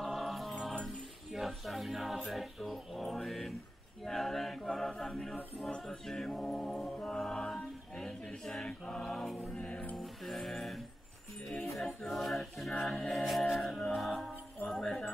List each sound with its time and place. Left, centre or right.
0.0 s music: centre
4.0 s a capella: centre
5.7 s music: centre
9.6 s music: left
9.9 s music: centre
12.1 s a capella: centre
12.8 s music: centre
14.7 s jingle bell: centre